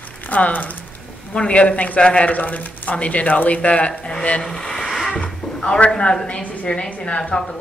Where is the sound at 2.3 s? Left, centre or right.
Left.